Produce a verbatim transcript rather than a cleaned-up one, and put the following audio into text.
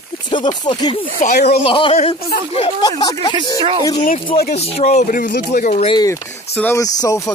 To the fucking fire alarm. It looked like a, it looked like a strobe. It looked like a strobe, and it looked like a rave. So that was so fucking.